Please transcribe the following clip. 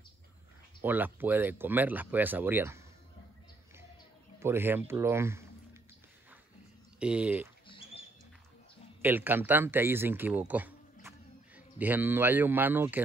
O las puede comer, las puede saborear. Por ejemplo, el cantante ahí se equivocó. Dije, no hay humano que